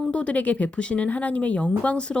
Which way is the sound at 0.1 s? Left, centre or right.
Centre.